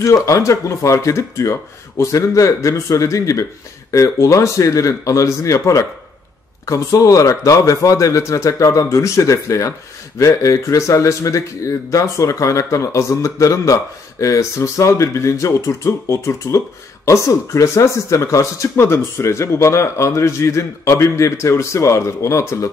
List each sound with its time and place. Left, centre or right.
0.0 s speech: left